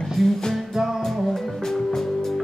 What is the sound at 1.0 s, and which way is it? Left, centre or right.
Music, centre.